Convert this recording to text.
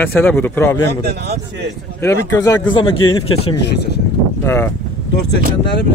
Məsələ budur, problem budur. Elə bir gözəl qız amma geyinib keçinmir. Hə. Dörd çəkənləri.